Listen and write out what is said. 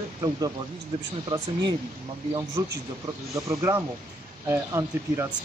To udowodnić, gdybyśmy pracę mieli i mogli ją wrzucić do programu antypirackiego.